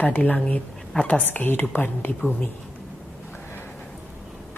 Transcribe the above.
Di langit atas kehidupan di bumi.